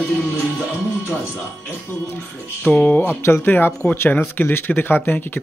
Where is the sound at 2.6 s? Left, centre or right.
Left.